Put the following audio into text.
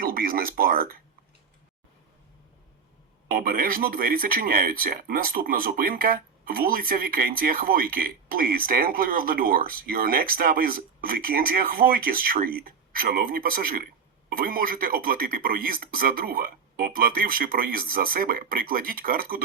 Business Park. Обережно, двері зачиняються. Наступна зупинка — вулиця Вікентія Хвойки. Please stand clear of the doors. Your next stop is Vikentia Khvoyki Street. Шановні пасажири, ви можете оплатити проїзд за друга. Оплативши проїзд за себе, прикладіть картку до